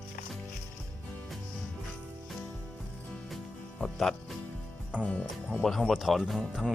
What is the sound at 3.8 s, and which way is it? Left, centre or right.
Music, centre.